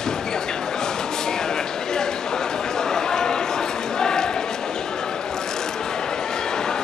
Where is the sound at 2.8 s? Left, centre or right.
Centre.